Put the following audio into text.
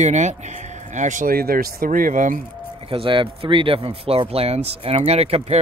Unit. Actually, there's three of them because I have three different floor plans, and I'm going to compare.